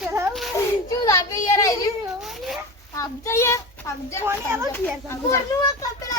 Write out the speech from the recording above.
શું લાગે યાર આઈ આમ યાર, આમ. કોની આલો યાર? કોનું આ પેલા.